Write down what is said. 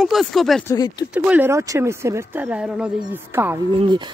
Comunque ho scoperto che tutte quelle rocce messe per terra erano degli scavi, quindi.